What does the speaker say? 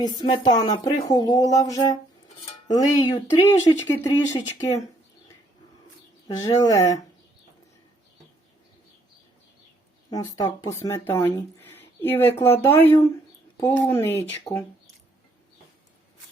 Сметана прихолола вже. Лию трішечки-трішечки желе. Ось так по сметані. І викладаю полуничку.